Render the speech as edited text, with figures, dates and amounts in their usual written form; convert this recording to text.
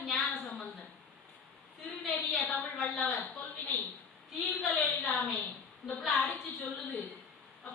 ஞான சம்பந்தன். திருநெறிய தமிழ் வல்லவர் தொல்வினை தீர்தல் எளிதாமே. இந்த பிள்ளை அடிச்சு சொல்லுது.